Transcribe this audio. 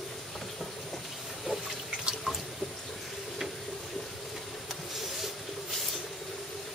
(no speech)